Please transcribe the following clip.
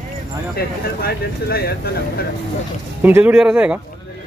तुमच्या जोडीदाराचं आहे का?